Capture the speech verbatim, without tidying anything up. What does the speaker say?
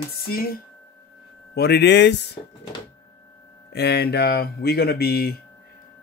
See what it is, and uh, we're gonna be.